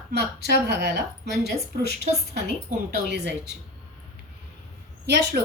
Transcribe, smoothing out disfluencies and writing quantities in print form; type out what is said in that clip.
मागच्या भागाला म्हणजेच पृष्ठस्थानी उमटवली जायची. या.